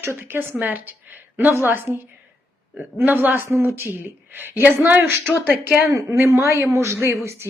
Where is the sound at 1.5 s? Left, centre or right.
Right.